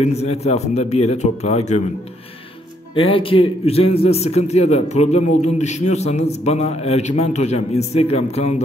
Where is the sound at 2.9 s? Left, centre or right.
Centre.